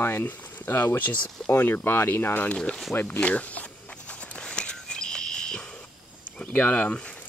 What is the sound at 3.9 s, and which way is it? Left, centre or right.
Walk, left.